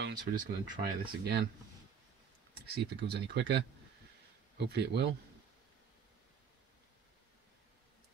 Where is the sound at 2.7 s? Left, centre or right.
Right.